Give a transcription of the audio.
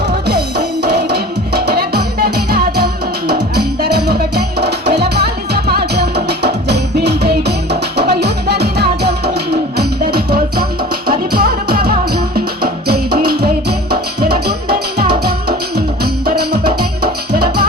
జై భీమ్ జై భీమ్ జనగుండె నినాదం, అందరం ఒకటై గెలవాలి సమాజం. జై భీమ్ జై భీమ్ ఒక యుద్ధ నినాదం, అందరి కోసం అది పోరు ప్రవాహం. జై భీమ్ జై భీమ్ జనగుండె నినాదం, అందరం ఒకటై గెలవాలి.